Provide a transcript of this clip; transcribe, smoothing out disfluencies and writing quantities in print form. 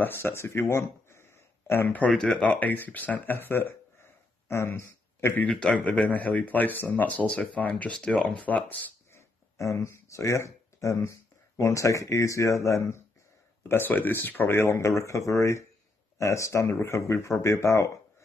Less sets if you want. Probably do it about 80% effort. If you don't live in a hilly place, then that's also fine. Just do it on flats. So yeah, if you want to take it easier, then the best way to do this is probably a longer recovery. Standard recovery probably about